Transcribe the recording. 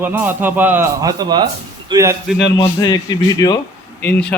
না, অথবা হয়তোবা 2-1 দিনের মধ্যে একটি ভিডিও।